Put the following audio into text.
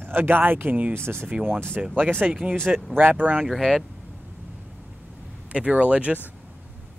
A guy can use this if he wants to. Like I said, you can use it, wrap around your head if you're religious.